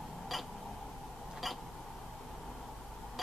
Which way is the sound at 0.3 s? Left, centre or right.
Centre.